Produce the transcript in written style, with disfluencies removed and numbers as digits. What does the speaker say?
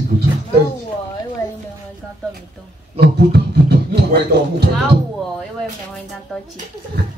Pour toi. Mawu ɔ́, é wɛ nyí mɛhwlɛ́ngántɔ́ mǐtɔn. Non, pour toi, pour toi. Nú hwɛ tɔn, nú hwɛ tɔn. Mawu ɔ́, é wɛ nyí mɛhwlɛ́ngántɔ́ ce.